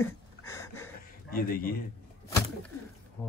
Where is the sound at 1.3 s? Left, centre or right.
Left.